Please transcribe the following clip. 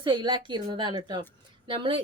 സെയിലാക്കിയിരുന്നതാണ് കേട്ടോ. നമ്മൾ.